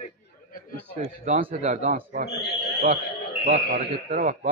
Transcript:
İsveç dans eder dans bak. Bak bak hareketlere bak. Bak.